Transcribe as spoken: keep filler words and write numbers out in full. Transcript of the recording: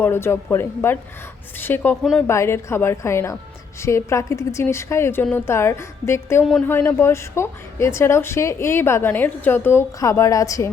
বড় জব করে, বাট সে কখনোই বাইরের খাবার খায় না, সে প্রাকৃতিক জিনিস খায়। এজন্য তার দেখতেও মনে হয় না বয়স্ক। এছাড়াও সে এই বাগানের যত খাবার আছে।